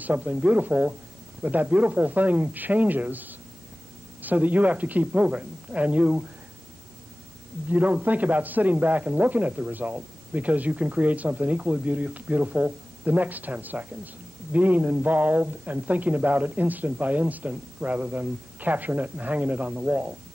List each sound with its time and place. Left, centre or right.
0.0 s a man's voice: right
7.7 s a man's voice: right